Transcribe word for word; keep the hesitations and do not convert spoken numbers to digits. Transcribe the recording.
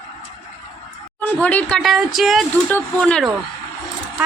এখন ঘড়ির কাঁটা হচ্ছে দুটো পনেরো।